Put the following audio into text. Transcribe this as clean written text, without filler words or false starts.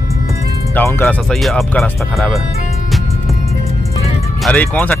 Down का रास्ता सही है, अप का रास्ता खराब है। अरे ये कौन सा?